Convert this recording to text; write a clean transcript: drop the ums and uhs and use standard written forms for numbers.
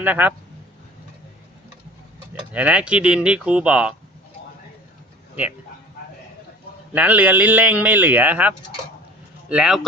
นะครับ เห็นไหมขี้ดินที่ครูบอก เนี่ย นั้นเรือนลิ้นเร่งไม่เหลือครับ แล้วก็